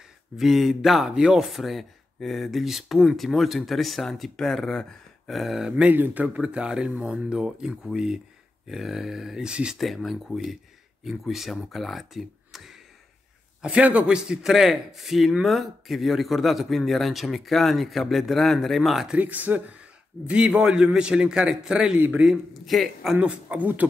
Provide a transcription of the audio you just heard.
Vi offre degli spunti molto interessanti per meglio interpretare il mondo in cui, il sistema in cui siamo calati. A fianco a questi tre film che vi ho ricordato, quindi Arancia Meccanica, Blade Runner e Matrix, vi voglio invece elencare tre libri che hanno avuto